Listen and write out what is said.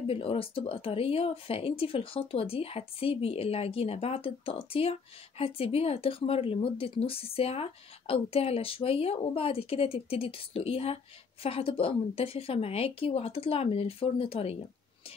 القرص تبقى طرية، فانتي في الخطوة دي هتسيبي العجينة بعد التقطيع، هتسيبيها تخمر لمدة نص ساعة أو تعلى شوية، وبعد كده تبتدي تسلقيها، فهتبقى منتفخة معاكي وهتطلع من الفرن طرية.